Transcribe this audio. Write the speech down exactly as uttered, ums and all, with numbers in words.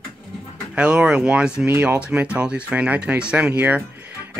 Hello everyone, it's me, Ultimate Celtics Fan nineteen ninety-seven here.